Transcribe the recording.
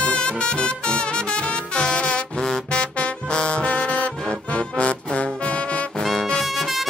(no speech)